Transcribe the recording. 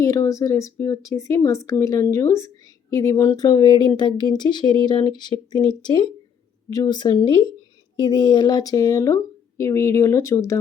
ఈరోజు రెసిపీ వచ్చేసి Musk melon juice. ఇది ఒంట్లో వేడిని తగ్గించి శరీరానికి శక్తినిచ్చే జ్యూస్ అండి. ఇది ఎలా చేయాలో ఈ వీడియోలో చూద్దాం.